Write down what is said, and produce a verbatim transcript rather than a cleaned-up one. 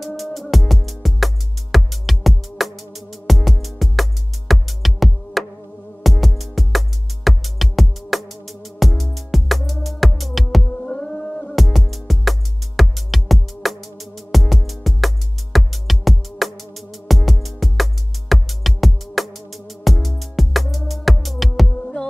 (no speech)